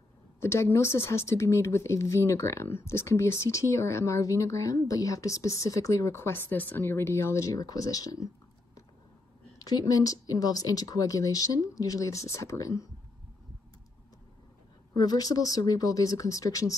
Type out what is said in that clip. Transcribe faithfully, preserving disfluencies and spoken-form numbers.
The diagnosis has to be made with a venogram. This can be a C T or M R venogram, but you have to specifically request this on your radiology requisition. Treatment involves anticoagulation. Usually this is heparin. Reversible cerebral vasoconstriction.